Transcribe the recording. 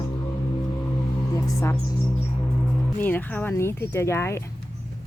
เรียกทรัพย์ นี่นะคะ วันนี้ที่จะย้าย